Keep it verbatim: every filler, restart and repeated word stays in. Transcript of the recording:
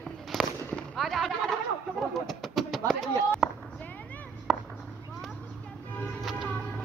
आजा आजा।